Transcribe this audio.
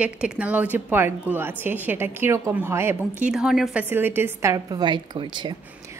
Technology পার্কগুলো আছে সেটা কীরকম হয় এবং কী ধরনের ফ্যাসিলিটিস তারা প্রোভাইড করছে।